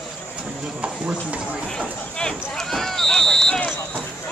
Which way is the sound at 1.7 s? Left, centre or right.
Centre.